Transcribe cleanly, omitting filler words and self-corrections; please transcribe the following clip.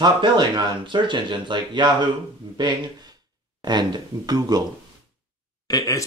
Top billing on search engines like Yahoo, Bing, and Google. It's